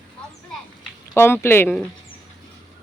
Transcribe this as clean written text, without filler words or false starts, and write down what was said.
Complain.